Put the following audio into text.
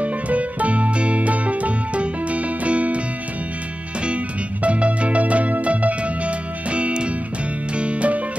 (no speech)